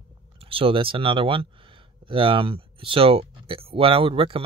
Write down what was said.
So that's another one. So what I would recommend.